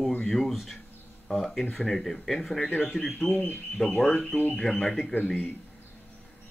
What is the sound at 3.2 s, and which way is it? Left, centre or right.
Speech, centre.